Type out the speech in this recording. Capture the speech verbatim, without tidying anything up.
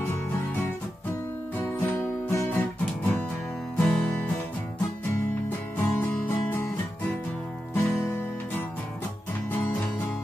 (no speech)